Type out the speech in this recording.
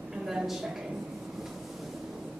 And then checking.